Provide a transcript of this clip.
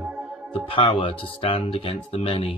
the power to stand against the many.